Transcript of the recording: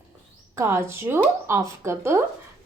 Kaju half cup.